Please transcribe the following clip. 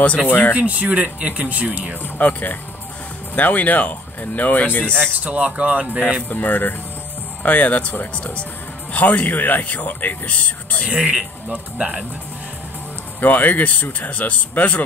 Wasn't aware. If you can shoot it, it can shoot you. Okay. Now we know, and knowing is Press the X to lock on, babe. Half the murder. Oh yeah, that's what X does. How do you like your Aegis suit? I hate it. Not bad. Your Aegis suit has a special